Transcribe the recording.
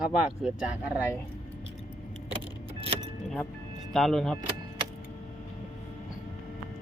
ครับว่าเกิดจากอะไร นี่ครับสตาร์ทเลยครับ